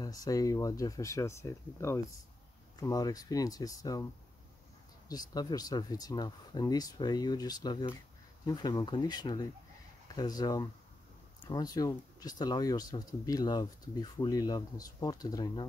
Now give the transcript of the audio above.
Say what Jeff and Shira said, like, no, it's from our experiences. Just love yourself, it's enough. And this way you just love your twin flame unconditionally, because once you just allow yourself to be loved, to be fully loved and supported right now.